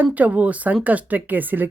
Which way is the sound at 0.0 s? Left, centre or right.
Right.